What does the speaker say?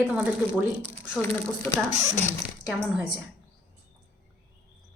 তোমাদেরকে বলি সজনে পোস্তটা কেমন হয়েছে।